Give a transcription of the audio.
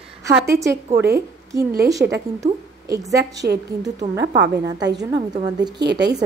হাতে চেক করে কিনলে সেটা কিন্তু এক্স্যাক্ট শেড কিন্তু তোমরা পাবে না। তাই জন্য আমি তোমাদেরকে এটাই।